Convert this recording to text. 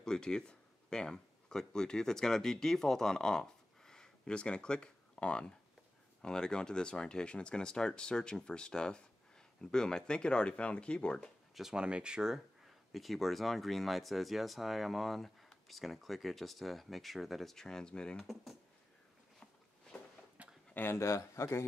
Bluetooth, bam, click Bluetooth. It's going to be default on off. You're just going to click on. I'll let it go into this orientation. It's going to start searching for stuff, and boom, I think it already found the keyboard. Just want to make sure the keyboard is on. Green light says yes, hi, I'm on. I'm just going to click it just to make sure that it's transmitting. And okay,